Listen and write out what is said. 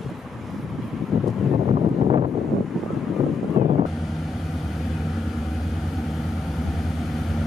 (no speech)